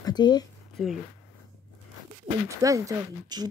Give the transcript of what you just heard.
Hadi. Guys,